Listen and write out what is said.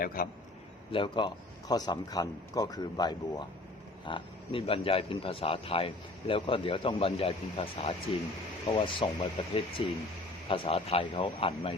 แล้วครับ แล้วก็ข้อสำคัญก็คือใบบัว ฮะนี่บรรยายเป็นภาษาไทย แล้วก็เดี๋ยวต้องบรรยายเป็นภาษาจีน เพราะว่าส่งไปประเทศจีน ภาษาไทยเขาอ่านไม่